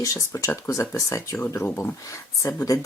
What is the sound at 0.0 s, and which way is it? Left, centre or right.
Speech, left.